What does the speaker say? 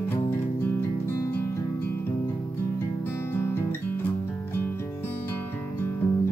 (no speech)